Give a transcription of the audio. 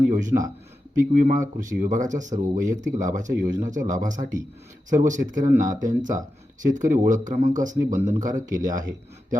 योजना, पीक विमा, कृषी विभागाच्या सर्व वैयक्तिक लाभाच्या योजनाच्या लाभासाठी सर्व शेतकऱ्यांना त्यांचा शेतकरी ओळख क्रमांक असणे बंधनकारक केले आहे.